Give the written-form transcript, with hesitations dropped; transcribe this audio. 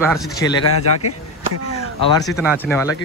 हर्षित खेलेगा यहाँ जाके, अब हर्षित नाचने वाला।